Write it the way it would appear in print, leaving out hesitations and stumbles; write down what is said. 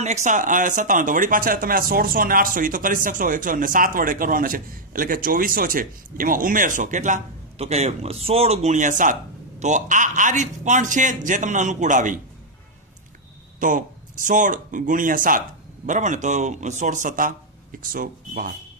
157, તો વળી પાછા તમે આ 1600 ને 800 એ તો કરી શકશો, 107 વડે કરવાના છે, એટલે કે 2400 છે, એમાં ઉમેરશો કેટલા? તો કે 16 ગુણ્યા 7. તો આ રીત પણ છે જે તમને અનુકૂળ આવી. તો 16 ગુણ્યા 7 બરાબર ને? તો 16 સત્તા 112.